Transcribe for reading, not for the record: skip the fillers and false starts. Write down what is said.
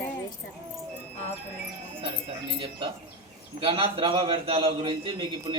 సరే సరే, నేను చెప్తా. ఘన ద్రవ వ్యర్థాల గురించి మీకు ఇప్పుడు.